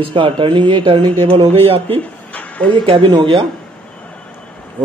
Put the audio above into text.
इसका टर्निंग, ये turning table हो गई आपकी, और ये कैबिन हो गया।